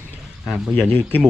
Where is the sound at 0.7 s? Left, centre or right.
Left.